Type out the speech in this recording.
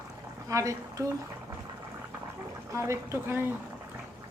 আর একটুখানি।